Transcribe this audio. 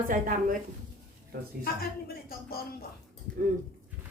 ใส่ตามเบิด ตัวสี่สอง อันนี้ไม่ได้จองตอนบ่ อืม